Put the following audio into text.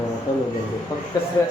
Tolo gende. Pagkasre.